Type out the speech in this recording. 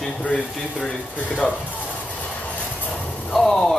G3, G3, pick it up. Oh,